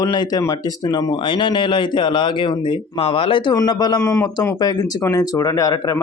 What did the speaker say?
అయితే మట్టిస్తున్నాము. అయినా నేల అయితే అలాగే ఉంది. మా వాళ్ళైతే ఉన్న బలం మొత్తం ఉపయోగించుకొని చూడండి అరట్రెమ్మ.